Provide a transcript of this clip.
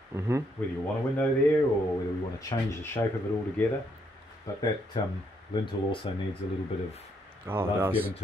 Whether you want a window there or whether we want to change the shape of it altogether. But that lintel also needs a little bit of love given to.